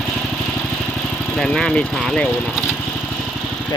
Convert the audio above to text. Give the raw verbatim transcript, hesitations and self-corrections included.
ด้านหน้ามีช้าเร็วนะครับ